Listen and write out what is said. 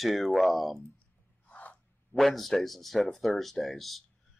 Wednesdays instead of Thursdays.